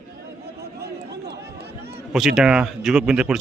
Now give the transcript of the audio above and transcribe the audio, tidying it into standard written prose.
পঁচিশডাঙ্গা যুবকবৃন্দের।